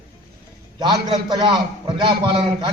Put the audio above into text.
జాగ్రత్తగా ప్రజాపాలన.